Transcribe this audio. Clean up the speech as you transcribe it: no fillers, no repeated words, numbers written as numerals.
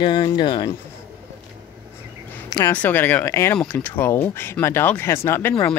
Done, done. I still got to go to animal control. My dog has not been roaming.